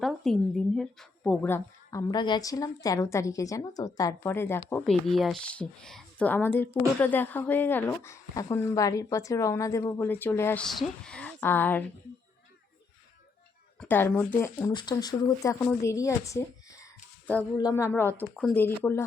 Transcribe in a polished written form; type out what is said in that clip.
Total 3 দিনের programme. আমরা গেছিলাম 13 তারিখে, জানো তো। তারপরে দেখো বেরিয়ে আসছি। তো আমাদের পুরোটা দেখা হয়ে গেল, এখন বাড়ির পথে রওনা দেবো বলে চলে আসছি। আর তার মধ্যে অনুষ্ঠান শুরু হতে এখনও দেরি আছে। তা বললাম আমরা অতক্ষণ দেরি করলে।